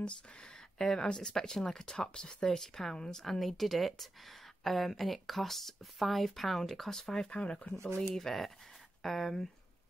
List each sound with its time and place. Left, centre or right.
0.0 s speech: centre
8.1 s speech: centre